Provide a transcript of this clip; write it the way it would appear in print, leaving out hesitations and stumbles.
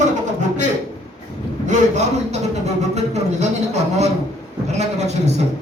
మనకు ఒక బొట్టే. ఈ బాబు ఇంత బొట్టు పెట్టుకోవడం నిజంగా నీకు అమ్మవారు కరుణాకటాక్షలు ఇస్తారు.